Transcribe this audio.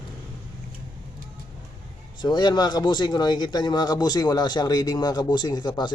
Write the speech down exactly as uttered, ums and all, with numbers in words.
So ayan mga kabusing, kung nakikita niyo mga kabusing, wala siyang reading mga kabusing sa capacitor.